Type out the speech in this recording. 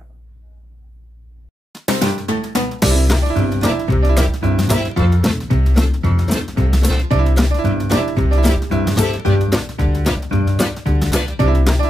(no speech)